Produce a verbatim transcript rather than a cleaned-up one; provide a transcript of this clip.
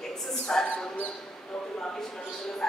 Excess fat, നമ്മൾ doctor Mahesh കാണിച്ചുള്ള.